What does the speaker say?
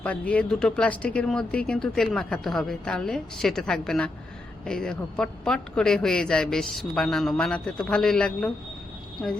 দিয়ে দুটো প্লাস্টিকের মধ্যেই কিন্তু তেল মাখাতে হবে, তাহলে সেটে থাকবে না। এই দেখো পটপট করে হয়ে যায় বেশ বানাতে তো ভালোই লাগলো।